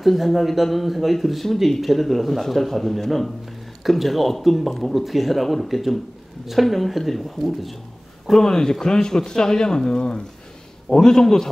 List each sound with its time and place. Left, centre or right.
0.0 s speech: centre
8.4 s speech: centre